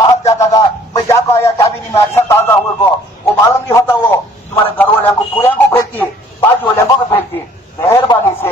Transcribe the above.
बाहर जाता था, मैं जाकर आया, क्या भी नहीं, मैं अच्छा ताज़ा हुए को वो मालूम नहीं होता। वो तुम्हारे घर वाले को पूरे को फेंकती है, बाजू वाले को भी फेंकती है। मेहरबानी से।